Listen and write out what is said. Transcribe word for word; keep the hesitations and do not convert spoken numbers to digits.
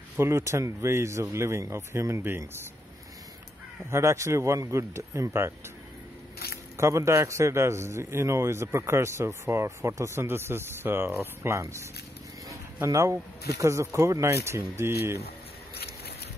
Pollutant ways of living of human beings had actually one good impact. Carbon dioxide, as you know, is a precursor for photosynthesis uh, of plants. And now, because of COVID nineteen, the